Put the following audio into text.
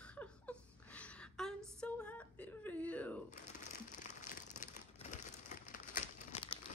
I'm so happy for you.